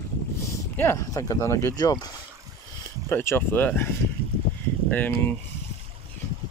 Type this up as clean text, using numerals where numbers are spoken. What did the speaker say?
Yeah, I think I've done a good job. Pretty chuffed with it.